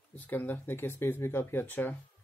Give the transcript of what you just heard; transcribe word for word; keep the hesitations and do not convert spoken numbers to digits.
इसके अंदर देखिए स्पेस भी काफ़ी अच्छा है।